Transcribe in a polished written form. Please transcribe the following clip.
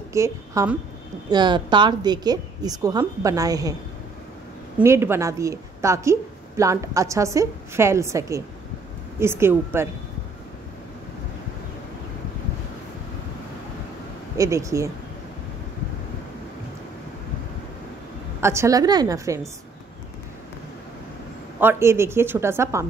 के हम तार दे के इसको हम बनाए हैं, नेट बना दिए ताकि प्लांट अच्छा से फैल सके इसके ऊपर। ये देखिए अच्छा लग रहा है ना फ्रेंड्स। और ये देखिए छोटा सा पाम।